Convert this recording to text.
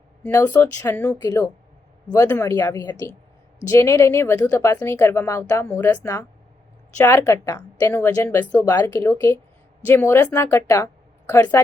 996 kilo વધ મળી આવી હતી, જેને લઈને વધુ તપાસણી કરવામાં આવતા મોરસના ચાર કટ્ટા, તેનું વજન 212 કિલો કે જે મોરસના કટ્ટા ખરસા.